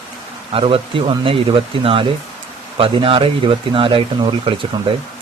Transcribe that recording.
61 24 16 24 100-ൽ കളിച്ചിട്ടുണ്ട്.